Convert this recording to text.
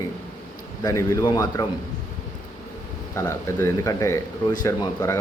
దాని విలువ మాత్రం చాలా పెద్దది. ఎందుకంటే రోహిత్ శర్మ త్వరగా.